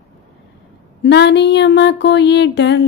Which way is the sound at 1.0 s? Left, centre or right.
Left.